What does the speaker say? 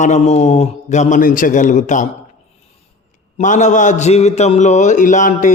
మనము గమనించగలుగుతాం. మానవ జీవితంలో ఇలాంటి